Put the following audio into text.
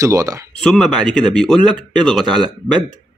الوضع. ثم بعد كده بيقول لك اضغط على بدء.